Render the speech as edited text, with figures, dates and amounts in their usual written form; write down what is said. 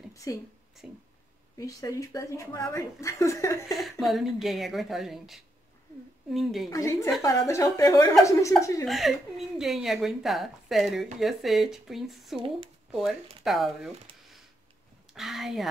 Sim. Sim. Vixe, se a gente pudesse, a gente morava junto. Mano, ninguém ia aguentar a gente. Ninguém. A gente separada já é o terror, imagina a gente junto. Ninguém ia aguentar. Sério, ia ser, tipo, insuportável. Ai, ai.